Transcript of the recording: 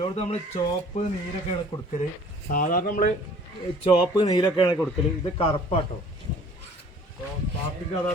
നമ്മൾ ചോപ്പ് നീരൊക്കെയാണ് കൊടുക്കല്. സാധാരണ നമ്മൾ ചോപ്പ് നീരൊക്കെയാണ് കൊടുക്കല്. ഇത് കറുപ്പാട്ടോ. പാർട്ടിക്ക് അതാ.